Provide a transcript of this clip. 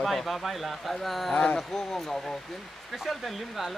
Bye, bye, bye la. Bye bye. Na khu ngong ga bo tin. Special ten lim ga.